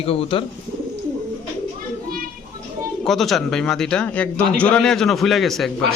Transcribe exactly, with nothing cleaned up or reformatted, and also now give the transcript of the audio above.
কবুতর কত চান ভাই মাদিটা? একদম জোড়া নেওয়ার জন্য ফুলে গেছে একবার।